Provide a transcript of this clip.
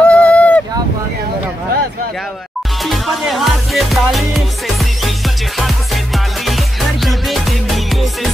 क्या बात है मेरा भाई, क्या बात। बजे हाथ से ताली।